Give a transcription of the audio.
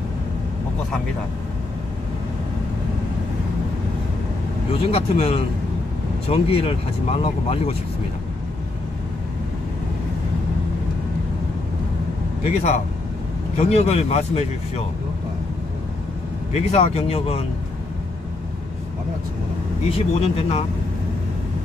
먹고 삽니다. 요즘 같으면 전기를 하지 말라고 말리고 싶습니다. 백이사 경력을 말씀해 주십시오. 백이사 경력은 25년 됐나?